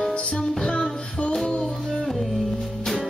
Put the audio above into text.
Some kind of foolery.